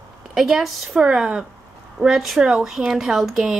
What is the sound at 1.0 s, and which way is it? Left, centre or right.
A woman's voice, centre.